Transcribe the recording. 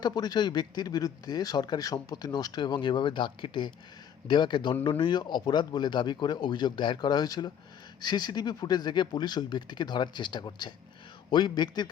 পরিচয় ব্যক্তির বিরুদ্ধে সরকারি সম্পত্তি নষ্ট এবং এভাবে দাগ কেটে দেওয়াকে দণ্ডনীয় অপরাধ বলে দাবি করে অভিযোগ দায়ের করা হয়েছিল। সিসিটিভি ফুটেজ দেখে পুলিশ ওই ব্যক্তিকে ধরার চেষ্টা করছে। ওই ব্যক্তির।